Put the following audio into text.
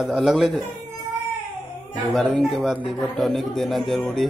अलग ले। डिवार्मिंग के बाद लीवर टॉनिक देना जरूरी।